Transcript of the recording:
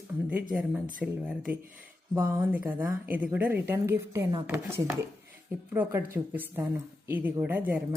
ఉంది, జర్మన్ సిల్వర్ది, బాగుంది కదా. ఇది కూడా రిటర్న్ గిఫ్టే నాకు వచ్చింది. ఇప్పుడు ఒకటి చూపిస్తాను. ఇది కూడా జర్మన్.